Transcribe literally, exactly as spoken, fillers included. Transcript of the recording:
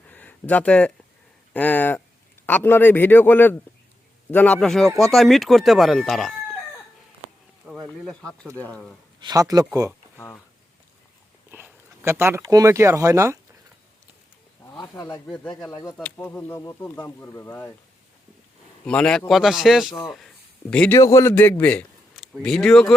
যাতে আহ, আপনার এই ভিডিও কলের যেন আপনার সঙ্গে কথা মিট করতে পারেন তারা। তো ভাই নিলে সাতশো দেওয়া হবে। সাত লক্ষ? হ্যাঁ। কা তার কমে কি আর হয় না? আশা লাগবে, দেখা লাগবে, তার পছন্দ মতন দাম করবে ভাই। মানে এক কথা শেষ, ভিডিও কলে দেখবে, ভিডিও।